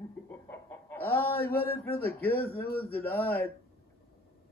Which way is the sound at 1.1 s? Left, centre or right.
Left.